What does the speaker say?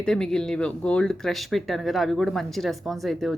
అయితే మిగిలినవి gold crush పెట్టాను కదా, అవి కూడా మంచి రెస్పాన్స్ అయితే.